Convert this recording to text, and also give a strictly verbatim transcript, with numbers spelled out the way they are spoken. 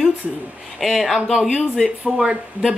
YouTube, and I'm gonna use it for the